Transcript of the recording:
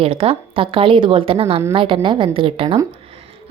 എടുക്കുക. തക്കാളി ഇതുപോലെ തന്നെ നന്നായിട്ട് തന്നെ വെന്ത് കിട്ടണം.